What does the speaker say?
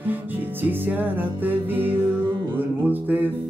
Și ți se arată viu în multe.